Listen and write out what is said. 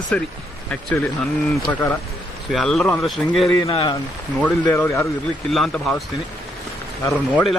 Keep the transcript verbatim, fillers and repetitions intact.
ಸರಿ ಆ್ಯಕ್ಚುಲಿ ನನ್ನ ಪ್ರಕಾರ. ಸೊ ಎಲ್ಲರೂ ಅಂದರೆ ಶೃಂಗೇರಿನ ನೋಡಿಲ್ಲದೆ ಇರೋರು ಯಾರು ಇರ್ಲಿಕ್ಕಿಲ್ಲ ಅಂತ ಭಾವಿಸ್ತೀನಿ. ಯಾರು ನೋಡಿಲ್ಲ.